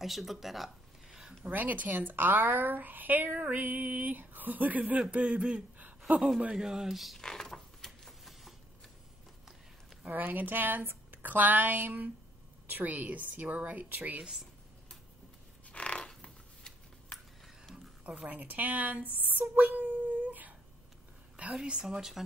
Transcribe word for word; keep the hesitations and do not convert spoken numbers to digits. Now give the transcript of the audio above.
I should look that up. Orangutans are hairy. Look at that baby. Oh my gosh. Orangutans climb trees. You were right, trees. Orangutans swing. That would be so much fun.